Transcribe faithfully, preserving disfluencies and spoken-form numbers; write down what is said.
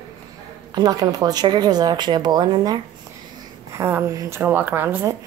I'm not gonna pull the trigger because there's actually a bullet in there. Um, I'm just gonna walk around with it.